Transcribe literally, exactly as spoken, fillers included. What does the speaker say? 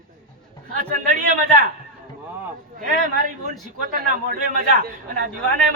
આ ચંદડીએ મજા, હે મારી બોન શિકોતરના મોઢવે મજા અને આ દીવાને.